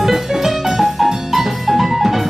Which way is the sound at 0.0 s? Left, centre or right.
Centre.